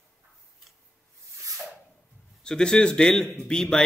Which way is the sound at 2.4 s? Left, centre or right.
Centre.